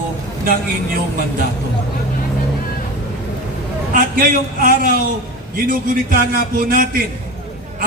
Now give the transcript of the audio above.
Ng inyong mandato. At ngayong araw, ginugunita nga po natin.